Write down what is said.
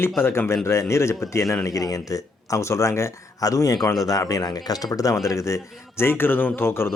பதக்கம் வென்ற நீரஜை பற்றி என்ன நினைக்கிறீங்கன்ட்டு அவங்க சொல்கிறாங்க. அதுவும் என் குழந்தை தான் அப்படிங்கிறாங்க. கஷ்டப்பட்டு தான் வந்திருக்குது. ஜெயிக்கிறதும் தோக்கிறதும்.